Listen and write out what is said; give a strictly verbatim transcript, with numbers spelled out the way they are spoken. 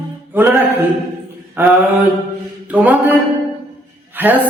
বলে রাখি, আহ, তোমাদের হায়ার।